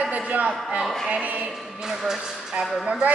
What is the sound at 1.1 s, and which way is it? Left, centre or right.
Speech, right.